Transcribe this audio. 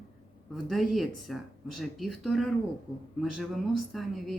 Вдається вже півтора року. Ми живемо в стані війни.